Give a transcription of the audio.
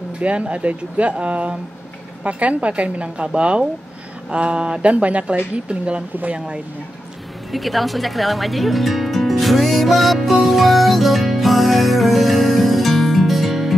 Kemudian ada juga pakaian-pakaian Minangkabau dan banyak lagi peninggalan kuno yang lainnya. Yuk kita langsung cek ke dalam aja yuk. Dream up a world of pirates.